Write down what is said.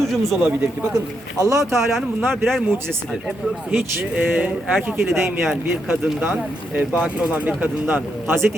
Çocuğumuz olabilir ki? Bakın Allah-u Teala'nın bunlar birer mucizesidir. Hiç erkek eli değmeyen bir kadından, bakir olan bir kadından Hazreti